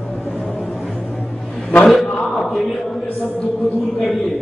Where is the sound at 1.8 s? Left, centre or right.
Centre.